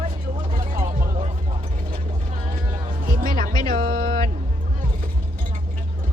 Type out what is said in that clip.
กินไม่หลับไม่นอน